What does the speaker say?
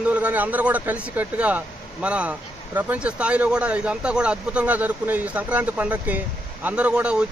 హిందువులు కానీ అందరూ కూడా కలిసికట్టుగా మన ప్రపంచ స్థాయిలో కూడా ఇదంతా కూడా అద్భుతంగా జరుపుకునే ఈ సంక్రాంతి పండుగకి అందరూ కూడా.